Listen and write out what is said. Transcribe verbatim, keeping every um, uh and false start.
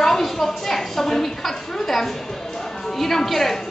Always real thick, so when we cut through them, you don't get a